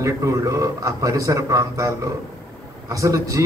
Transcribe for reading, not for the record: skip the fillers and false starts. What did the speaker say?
పల్లెటూళ్ళలో ఆ పరిసర ప్రాంతాల్లో అసలు.